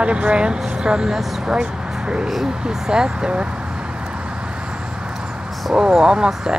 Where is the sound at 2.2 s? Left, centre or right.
Centre.